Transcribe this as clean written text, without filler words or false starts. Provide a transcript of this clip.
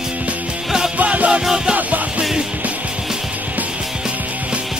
Απαλώνω τα πάθη.